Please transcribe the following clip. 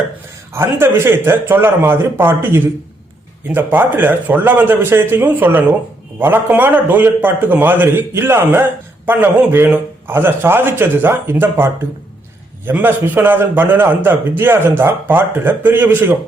அந்த விஷயத்தை சொல்லுற மாதிரி பாட்டு இது. இந்த பாட்டில் சொல்ல வந்த விஷயத்தையும் சொல்லணும், வழக்கமான டூயட் பாட்டுக்கு மாதிரி இல்லாம பண்ணவும் வேணும். அதை சாதிச்சது தான் இந்த பாட்டு. MS Viswanathan பண்ணின அந்த வித்தியாசம்தான் பாட்டுல பெரிய விஷயம்.